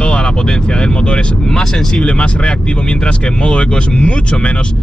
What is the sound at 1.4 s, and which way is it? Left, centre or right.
Speech, centre.